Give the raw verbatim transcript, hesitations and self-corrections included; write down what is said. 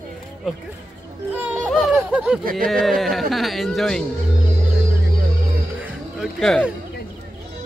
Okay. Yeah, enjoying. Okay.